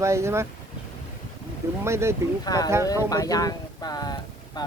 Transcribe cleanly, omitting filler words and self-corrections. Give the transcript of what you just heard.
ฟใช่ไหม ถึงไม่ได้ถึงกระทะเข้ามา ป่ายางป่า